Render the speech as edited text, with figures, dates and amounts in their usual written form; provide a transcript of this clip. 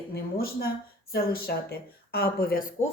Не можна залишати, а обов'язково.